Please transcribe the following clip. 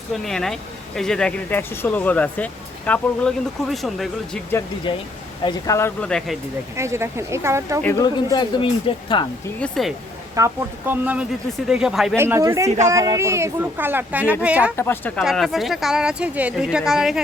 নিয়ে নেয়। এই যে দেখেন, এটা 116 গজ আছে। কাপড়গুলো কিন্তু খুবই সুন্দর, এগুলো ঝিকঝাক ডিজাইন। এই যে কালারগুলো দেখাই দিই, দেখেন। এই যে দেখেন, এই কালারটাও। এগুলো কিন্তু একদম ইনটেক থান, ঠিক আছে? কাপড় কম দামে দিতেছি দেখে ভাইবেন না যে সিরা ফাড়া কোনো কিছু। এগুলো কালার, তাই না ভাইয়া? চারটা পাঁচটা কালার আছে। চারটা পাঁচটা কালার আছে, যে দুইটা কালার এখানে।